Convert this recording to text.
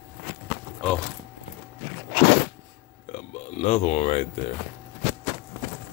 Oh, another one right there.